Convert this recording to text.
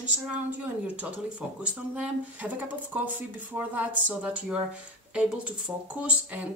Around you and you're totally focused on them. Have a cup of coffee before that so that you're able to focus and